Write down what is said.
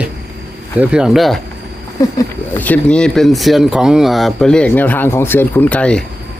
เดี๋ยวพี่น้องเด้อ คลิปนี้เป็นเซียนของเป็นเลขแนวทางของเซียนขุนไกร